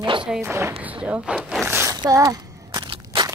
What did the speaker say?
Yesterday, but still. But.